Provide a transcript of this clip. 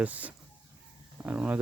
আর ওনাদের।